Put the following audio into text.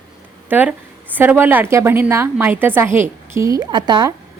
तर सर्व लाडक्या बहिणींना माहीतच आहे की आता.